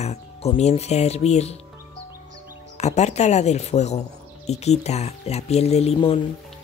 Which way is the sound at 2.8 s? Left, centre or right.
Left.